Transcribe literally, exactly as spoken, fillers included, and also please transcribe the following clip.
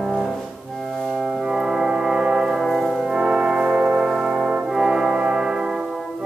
(no speech)